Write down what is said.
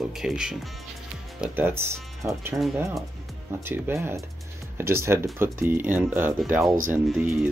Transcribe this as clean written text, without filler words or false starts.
Location. But that's how it turned out. Not too bad. I just had to put the dowels in these.